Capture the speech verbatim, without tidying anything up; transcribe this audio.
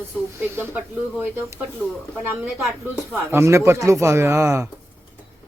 Soup એકદમ પતલું હોય તો પતલું, પણ અમને તો આટલું જ ફાવે. બહુ અમને પતલું ફાવે, હા.